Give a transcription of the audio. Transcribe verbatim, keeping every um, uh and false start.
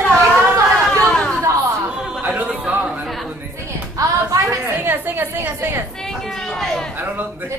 你怎么又不知道啊？ I know the song. I don't know the name. Sing it. Uh, five Sing it, sing it, sing it, sing it. Sing it. I don't know the name.